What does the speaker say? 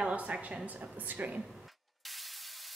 Yellow sections of the screen.